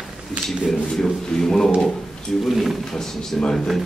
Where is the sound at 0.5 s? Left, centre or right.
Centre.